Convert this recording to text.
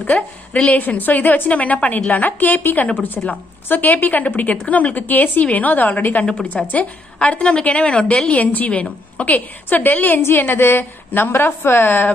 இருக்கிற relation. So இதை வச்சு நம்ம என்ன பண்ணிடலாம்னா கேபி கண்டுபிடிச்சிடலாம். ஸோ கேபி கண்டுபிடிக்கிறதுக்கு நம்மளுக்கு கேசி வேணும், அது ஆல்ரெடி கண்டுபிடிச்சாச்சு. அடுத்து நம்மளுக்கு என்ன வேணும்? டெல் என்ஜி வேணும். Okay, so del NG என்னது? Number of